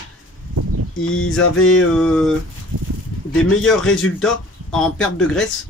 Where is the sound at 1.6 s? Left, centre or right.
Left.